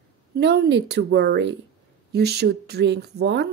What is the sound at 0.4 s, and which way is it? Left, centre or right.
Speech, right.